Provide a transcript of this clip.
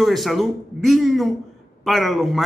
De salud digno para los maestros.